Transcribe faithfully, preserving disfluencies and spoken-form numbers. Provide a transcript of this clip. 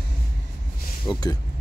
Okay.